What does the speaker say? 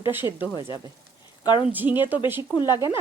সেদ্ধ হয়ে যাবে, কারণ ঝিঙে তো বেশিক্ষণ লাগে না।